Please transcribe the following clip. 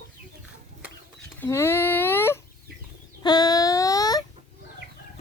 หือ หือ